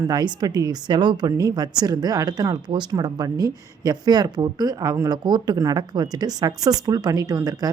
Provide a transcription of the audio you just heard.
அந்த ஐஸ் பெட்டி செலவு பண்ணி வச்சுருந்து அடுத்த நாள் போஸ்ட்மார்ட்டம் பண்ணி எஃப்ஐஆர் போட்டு அவங்கள கோர்ட்டுக்கு நடக்க வச்சுட்டு சக்ஸஸ்ஃபுல் பண்ணிட்டு வந்திருக்காரு.